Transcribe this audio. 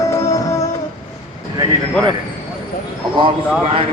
സ്നേഹിതന്മാരെ, അല്ലാഹു സുബ്ഹാനഹു.